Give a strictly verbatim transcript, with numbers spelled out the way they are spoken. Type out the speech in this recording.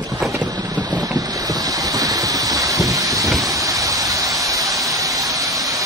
(no speech)